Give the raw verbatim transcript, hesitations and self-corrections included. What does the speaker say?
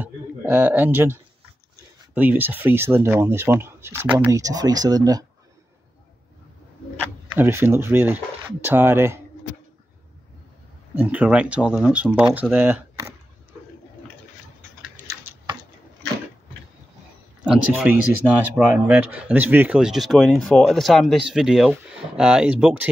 uh, engine. I believe it's a three cylinder on this one. So it's a one litre three cylinder. Everything looks really tidy and correct. All the nuts and bolts are there. Antifreeze is nice, bright and red. And this vehicle is just going in for, at the time of this video, uh, it's booked